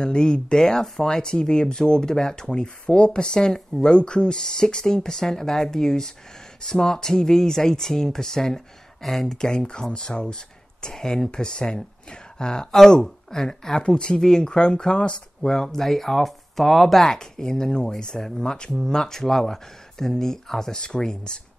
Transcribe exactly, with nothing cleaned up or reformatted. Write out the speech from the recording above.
The lead there. Fire T V absorbed about twenty-four percent, Roku sixteen percent of ad views, Smart T Vs eighteen percent, and game consoles ten percent. Uh, oh, and Apple T V and Chromecast, well, they are far back in the noise. They're much, much lower than the other screens.